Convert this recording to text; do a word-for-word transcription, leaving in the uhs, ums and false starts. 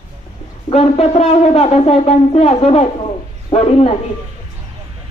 गणपतराव हे बाबासाहेबांचे आजोबा आहेत हो, वडील नाही.